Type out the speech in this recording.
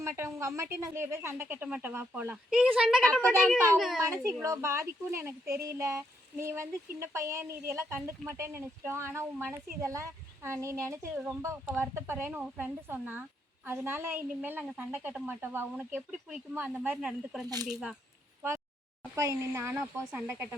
மாட்டேன். உங்க அம்மாட்டையும் நான் சொல்லிடுறேன், சண்டை கட்ட மாட்டேன், வா போலாம். நீங்க சண்டை கட்ட தப்புதான்ப்பா, உன் மனசு இவ்வளோ பாதிக்கும்னு எனக்கு தெரியல. நீ வந்து சின்ன பையன், நீ இதெல்லாம் கண்டுக்க மாட்டேன்னு நினச்சிட்டோம். ஆனால் உன் மனசு இதெல்லாம் நீ நினச்சி ரொம்ப வருத்தப்படுறேன்னு உன் ஃப்ரெண்டு சொன்னான். அதனால இனிமேல் நாங்கள் சண்டை கட்ட மாட்டோம், வா. உனக்கு எப்படி பிடிக்குமோ அந்த மாதிரி நடந்துக்கிறோம் தம்பி, வா வா. அப்பா, இனி நானும் அப்பா சண்டை கட்ட.